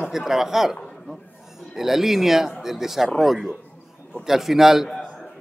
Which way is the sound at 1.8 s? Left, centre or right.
Centre.